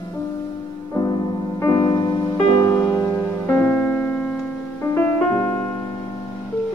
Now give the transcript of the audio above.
(no speech)